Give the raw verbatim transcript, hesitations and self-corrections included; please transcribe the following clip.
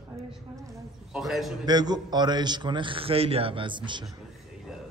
آرایش کنه عوض می‌شه. آخرشو بگو آرایش کنه خیلی عوض می‌شه. خیلی.